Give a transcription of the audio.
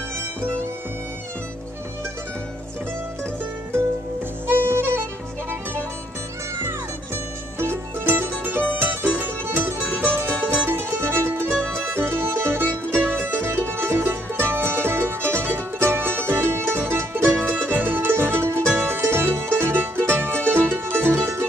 (no speech)